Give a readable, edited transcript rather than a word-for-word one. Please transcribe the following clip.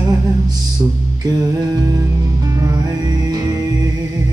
สุขเกินใคร